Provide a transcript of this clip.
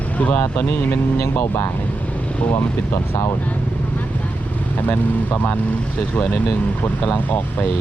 ຄືວ່າตอนนี้มันยังเบาบางเลย เพราะว่ามันเป็นตอนเช้า ให้มันประมาณสวยๆหน่อยหนึ่งคนกำลังออกไป